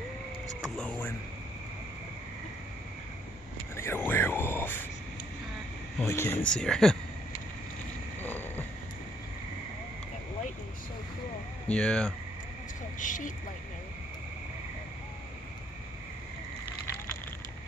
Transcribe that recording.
It's glowing. And I got a werewolf. Oh, I can't even see her. That lightning's so cool. Yeah. It's called sheet lightning.